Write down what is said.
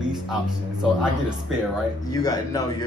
Lease option. So I get a spare, right? You got no. You're.